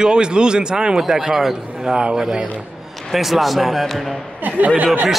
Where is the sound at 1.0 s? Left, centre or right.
Centre.